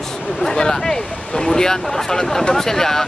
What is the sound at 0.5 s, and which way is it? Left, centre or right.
Speech, left.